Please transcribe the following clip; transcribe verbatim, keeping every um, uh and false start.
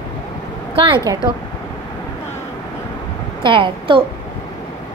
कहाँ है कैटो? कैटो।